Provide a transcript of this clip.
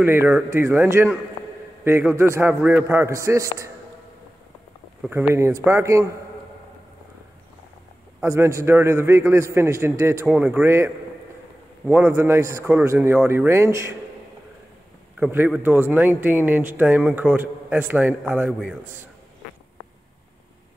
Litre diesel engine. Vehicle does have rear park assist for convenience parking. As mentioned earlier, the vehicle is finished in Daytona Grey, one of the nicest colours in the Audi range, complete with those 19-inch diamond cut S-Line alloy wheels.